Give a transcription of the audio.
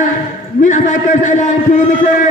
Minasay sa ilalim perimeter.